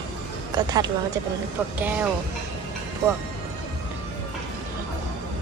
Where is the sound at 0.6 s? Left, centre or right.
Centre.